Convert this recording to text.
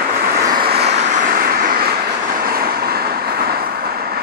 (no speech)